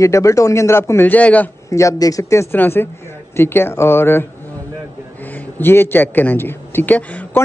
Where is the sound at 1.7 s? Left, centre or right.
Left.